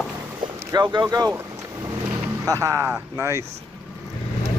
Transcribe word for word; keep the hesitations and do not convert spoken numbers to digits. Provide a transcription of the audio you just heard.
Go, go, go. Haha, nice.